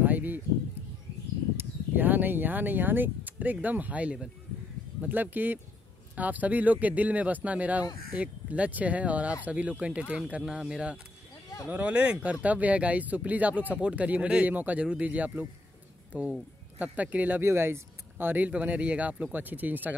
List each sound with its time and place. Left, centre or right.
0.0 s a sound: right
2.0 s speech: right
17.4 s speech: right